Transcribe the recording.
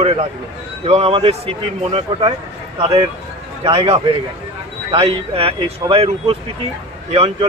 করে রাখলো এবং আমাদের স্মৃতির মনাকোটায় তাদের জায়গা হয়ে গেল। তাই এই সবাইয়ের উপস্থিতি এই অঞ্চল।